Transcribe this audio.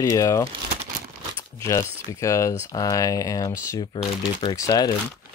Video just because I am super duper excited.